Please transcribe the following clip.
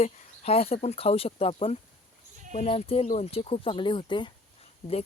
हाय असं पण खाऊ शकतो आपण, पण यांचे लोणचे खूप चांगले होते. देख.